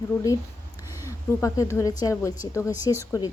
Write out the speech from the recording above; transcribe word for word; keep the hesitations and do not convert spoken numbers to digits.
Rudi রূপাকে ধরেছে আর বলছে, তোকে শেষ করে।